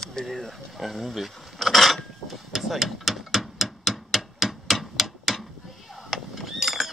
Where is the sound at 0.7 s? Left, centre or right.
Centre.